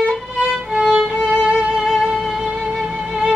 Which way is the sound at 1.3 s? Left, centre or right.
Right.